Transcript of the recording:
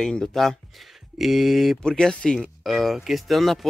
Tá? E porque assim, a questão da